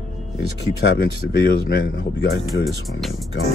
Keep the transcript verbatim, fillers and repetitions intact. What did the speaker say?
Just keep tapping into the videos, man. I hope you guys enjoy this one, man. We gone.